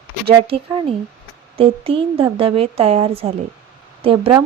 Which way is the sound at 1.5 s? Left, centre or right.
Right.